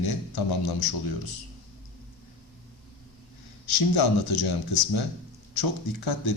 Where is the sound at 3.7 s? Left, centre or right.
Left.